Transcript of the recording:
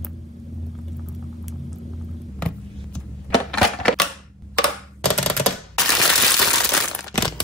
(no speech)